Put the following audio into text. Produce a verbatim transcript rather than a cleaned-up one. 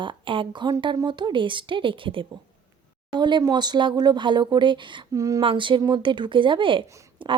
এক ঘন্টার মতো রেস্টে রেখে দেব। তাহলে মশলাগুলো ভালো করে মাংসের মধ্যে ঢুকে যাবে। আর।